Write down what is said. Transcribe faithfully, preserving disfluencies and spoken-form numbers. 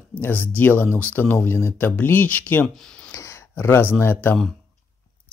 Сделаны, установлены таблички, разная там.